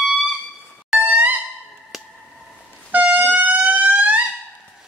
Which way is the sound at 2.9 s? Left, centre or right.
Right.